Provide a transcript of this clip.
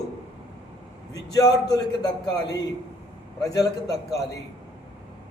విద్యార్థులకి దక్కాలి, ప్రజలకు దక్కాలి.